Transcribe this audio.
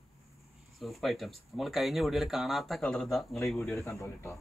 Super items. നമ്മൾ കഴിഞ്ഞ വീഡിയോയിൽ കാണാത്ത കളർ ഇതാ നിങ്ങൾ ഈ വീഡിയോയിൽ കണ്ടോളൂ കേട്ടോ.